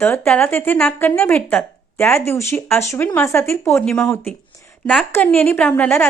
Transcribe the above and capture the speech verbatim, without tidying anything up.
तर त्याला तेथे नागकन्या भेटतात. त्या दिवशी अश्विन मासातील पौर्णिमा होती. नागकन्येने ब्राह्मणाला.